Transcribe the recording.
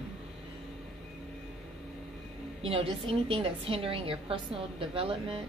You know, just anything that's hindering your personal development.